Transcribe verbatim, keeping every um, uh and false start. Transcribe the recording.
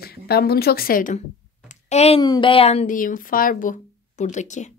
Ben bunu çok sevdim. En beğendiğim far bu. Buradaki.